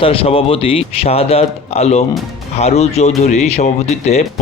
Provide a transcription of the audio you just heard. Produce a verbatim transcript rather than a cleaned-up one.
সভাপতি শাহাদাত আলম হারু চৌধুরী সভাপতিত্বে।